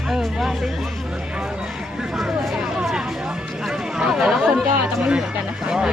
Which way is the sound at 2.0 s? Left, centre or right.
Centre.